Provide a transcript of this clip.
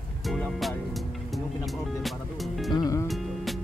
Wala pa yung pinapa-order para doon.